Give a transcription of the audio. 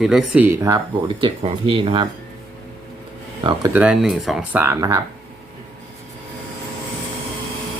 คือเลข4นะครับ บวกเลข7คงที่นะครับ เราก็จะได้1 2 3นะครับ